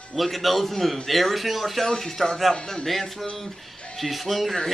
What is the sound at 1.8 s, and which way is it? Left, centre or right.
Speech, centre.